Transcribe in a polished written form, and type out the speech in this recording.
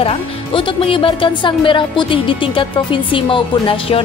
Serang untuk mengibarkan sang merah putih di tingkat provinsi maupun nasional.